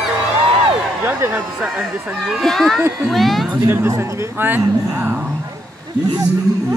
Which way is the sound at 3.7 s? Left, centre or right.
Right.